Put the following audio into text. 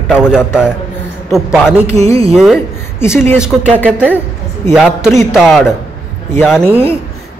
हो जाता है। तो पानी की ये, इसीलिए इसको क्या कहते हैं, यात्री ताड़, यानी।